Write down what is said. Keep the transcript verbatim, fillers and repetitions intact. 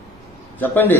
చెప్పండి.